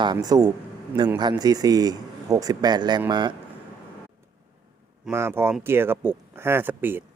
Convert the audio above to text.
3 สูบ 1,000 ซีซี 68 แรงม้า มาพร้อมเกียร์กระปุก 5 สปีด